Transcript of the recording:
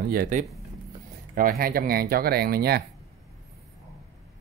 Về tiếp. Rồi 200.000 cho cái đèn này nha.